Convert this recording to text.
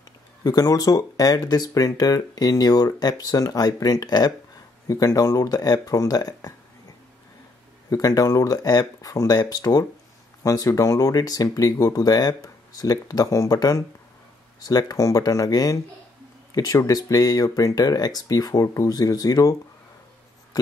You can also add this printer in your Epson iPrint app. You can download the app from the App Store. Once you download it, simply go to the app, select the home button, select home button again. It should display your printer XP4200.